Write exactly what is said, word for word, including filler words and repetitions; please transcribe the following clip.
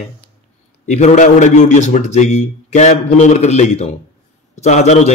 ये फिर ओड़ा ओड़ा भी ऑडियंस बढ़ जाएगी, क्या फॉलोवर कर लेगी तो पचास हजार हो जाएंगे।